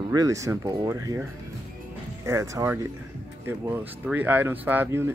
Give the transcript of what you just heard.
Really simple order here at Target. It was 3 items, 5 units.